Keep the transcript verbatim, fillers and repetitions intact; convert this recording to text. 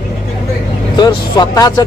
तर स्वतःचं.